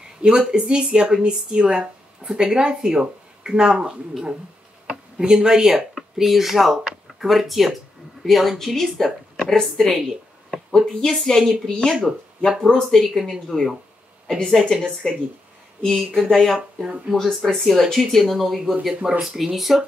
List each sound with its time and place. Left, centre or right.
0.2 s a woman's voice: centre
11.1 s a woman's voice: centre
13.2 s speech: centre
14.4 s a woman's voice: centre
16.5 s speech: centre